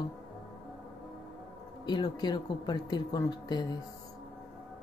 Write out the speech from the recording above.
Y lo quiero compartir con ustedes.